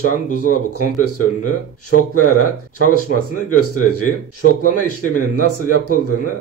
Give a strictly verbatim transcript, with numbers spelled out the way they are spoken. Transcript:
Buzdolabı kompresörünü şoklayarak çalışmasını göstereceğim. Şoklama işleminin nasıl yapıldığını